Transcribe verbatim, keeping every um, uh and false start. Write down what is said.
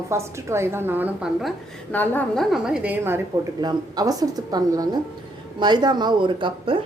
First try தான் நானும் பண்ணுறேன். நல்லா இருந்தால் நம்ம இதே மாதிரி போட்டுக்கலாம். அவசரத்துக்கு பண்ணலாங்க. மைதா மாவு ஒரு கப்பு.